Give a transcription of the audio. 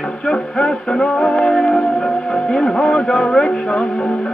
Just cast an eye in her direction.